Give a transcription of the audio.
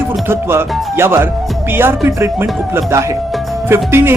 वृद्धत्व यावर PRP treatment उपलब्ध आहे. 15.